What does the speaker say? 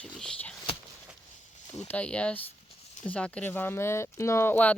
Oczywiście. Tutaj jest. Zakrywamy. No ładnie.